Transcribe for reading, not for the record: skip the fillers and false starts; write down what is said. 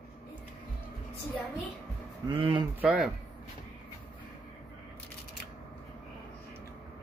It's yummy. Try it.